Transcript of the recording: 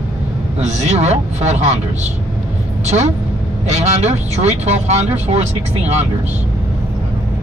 0, 400s. 2, 800s, 3, 1200s, 4, 1600s.